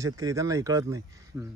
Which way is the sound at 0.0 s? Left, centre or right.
Centre.